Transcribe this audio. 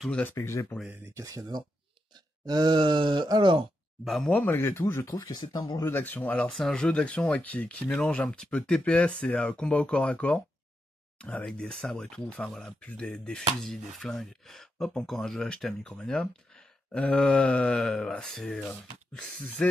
Tout le respect que j'ai pour les cascadeurs. Alors, bah moi, malgré tout, je trouve que c'est un bon jeu d'action. Alors, c'est un jeu d'action, ouais, qui mélange un petit peu TPS et combat au corps à corps, avec des sabres et tout, enfin voilà, plus des fusils, des flingues. Hop, encore un jeu acheté à Micromania. Voilà, c'est